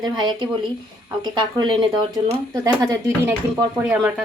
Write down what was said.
ভাইয়াকে বলি আমাকে কাঁকরোল এনে দেওয়ার জন্য। তো দেখা যায় 2 দিন একদিন পর পরই আমার।